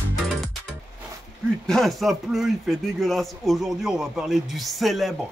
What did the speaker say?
Putain, ça pleut, il fait dégueulasse. Aujourd'hui, on va parler du célèbre